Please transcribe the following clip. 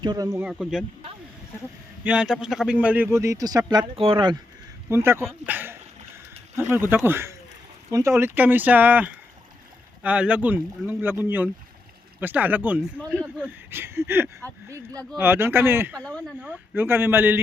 Picturean mo nga ako dyan. Yan, tapos na kaming maligo dito sa Flat Coral. Punta ko. Ah, pagod ako. Punta ulit kami sa lagoon. Anong lagoon yon? Basta lagoon. Small Lagoon. At Big Lagoon. Oh, doon kami. Palawan, ano? Doon kami maliligo.